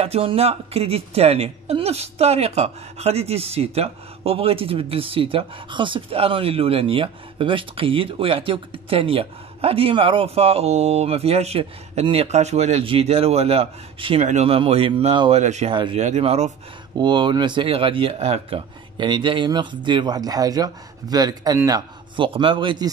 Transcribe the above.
يعطيونا كريدي الثاني. نفس الطريقة، خديتي السيتا وبغيتي تبدل السيتا، خاصك ت annuler الأولانية باش تقيد ويعطيوك الثانية. هذه معروفة وما فيهاش النقاش ولا الجدال ولا شي معلومة مهمة ولا شي حاجة، هذه معروف والمسائل غادية هكا. يعني دائما خصك دير واحد الحاجة في بالك ان فوق ما بغيتي.